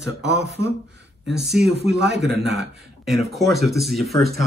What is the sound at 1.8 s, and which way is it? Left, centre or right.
Speech, right.